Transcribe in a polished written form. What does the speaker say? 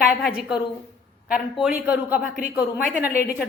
काय भाजी करू, कारण पोळी करू का भाकरी करू, माहिती आहे ना लेडीच्या.